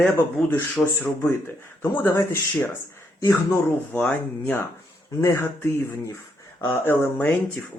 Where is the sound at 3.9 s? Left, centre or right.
Centre.